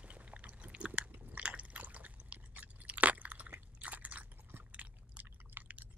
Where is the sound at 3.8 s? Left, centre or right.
Right.